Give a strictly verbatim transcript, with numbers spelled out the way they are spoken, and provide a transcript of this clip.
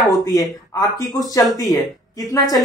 होती है, आपकी कुछ चलती है, कितना चली।